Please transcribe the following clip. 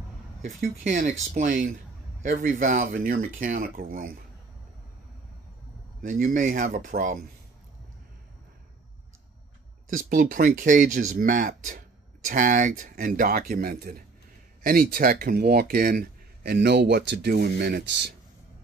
If you can't explain every valve in your mechanical room, then you may have a problem. This blueprint cage is mapped, tagged, and documented. Any tech can walk in and know what to do in minutes.